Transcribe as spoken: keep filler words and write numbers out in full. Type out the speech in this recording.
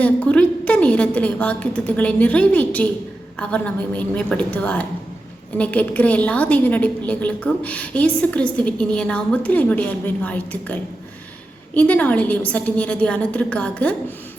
குறித்த நேரத்திலே வாக்குத்தத்தங்களை நிறைவேற்றி அவர் நம்மை மேன்மைப்படுத்துவார். என்னை கேட்கிற எல்லா தேவனுடைய பிள்ளைகளுக்கும் இயேசு கிறிஸ்துவின் இனிய நாமத்தில் என்னுடைய அன்பின் வாழ்த்துக்கள். இந்த நாளிலேயும் சற்று நேர தியானத்திற்காக.